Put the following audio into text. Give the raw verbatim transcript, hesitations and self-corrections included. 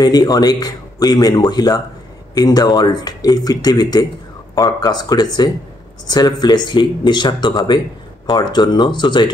Many অনেক, women মহিলা, in the world এই পৃথিবীতে, ওয়ার্ক কাজ করেছে, সেলফলেসলি নিঃস্বার্থভাবে, ফর জন্য, সোসাইটি।